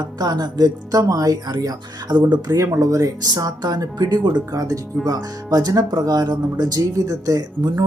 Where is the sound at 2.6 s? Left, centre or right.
Right.